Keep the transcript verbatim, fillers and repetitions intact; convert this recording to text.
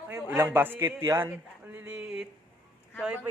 Ilang basket yan? Ang liliit. Tsaka.